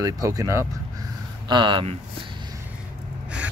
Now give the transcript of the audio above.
Poking up.